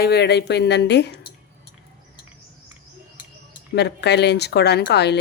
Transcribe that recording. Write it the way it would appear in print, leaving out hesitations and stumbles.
వేడైపోయిందండి. మిరపకాయలు వేయించుకోవడానికి ఆయిల్.